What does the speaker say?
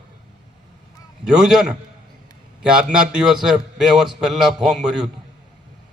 જોયું છે ને કે આજના જ દિવસે 2 વર્ષ પહેલા ફોર્મ ભર્યું હતું.